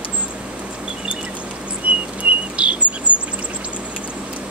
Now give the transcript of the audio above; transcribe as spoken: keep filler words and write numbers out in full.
(no speech)